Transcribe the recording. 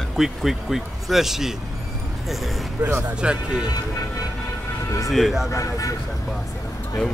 Quick, quick, quick. Freshy. Just check it. You see it? Organization boss, you know. Yeah.